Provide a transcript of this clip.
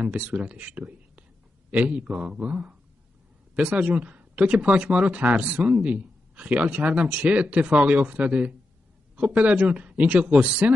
به صورتش دوید. ای بابا پسر جون، تو که پاک ما رو ترسوندی. خیال کردم چه اتفاقی افتاده. خب پدر جون، این که غصه.